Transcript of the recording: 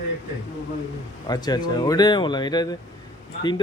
আচ্ছা আচ্ছা, ওইটাই আমি বললাম, এটা তিনটে।